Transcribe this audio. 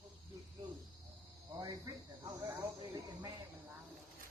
หยุดเลย โอ้ยฟิต เอาแค่ ไอ้แม่มันล้าง